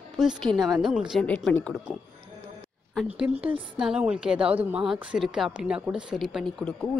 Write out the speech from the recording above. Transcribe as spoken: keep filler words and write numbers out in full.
புது ஸ்கின்னை வந்து உங்களுக்கு ஜென்ரேட் பண்ணி கொடுக்கும். அண்ட் பிம்பிள்ஸ்னால உங்களுக்கு ஏதாவது மார்க்ஸ் இருக்குது அப்படின்னா கூட சரி பண்ணி கொடுக்கும்.